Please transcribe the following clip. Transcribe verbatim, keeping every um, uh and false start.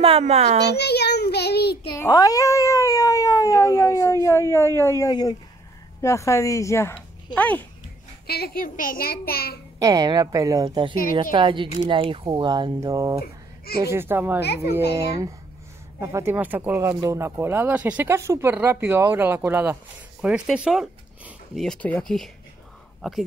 Mamá. Tengo yo un bebito. Ay, ay, ay, ay, ay, ay, ay, ay, ay, ay, ay, ay, ay. La Jadilla. Ay. Parece un pelota. Eh, una pelota, sí, mira, está la Yuyina ahí jugando. Que se está más bien. La Fátima está colgando una colada. Se seca súper rápido ahora la colada. Con este sol. Y yo estoy aquí. Aquí.